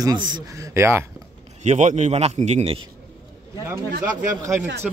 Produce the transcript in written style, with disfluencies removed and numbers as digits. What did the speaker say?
Ja, hier wollten wir übernachten, ging nicht. Wir haben gesagt, wir haben keine Zimmer.